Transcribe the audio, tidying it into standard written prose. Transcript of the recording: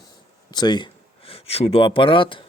Цей чудо-апарат.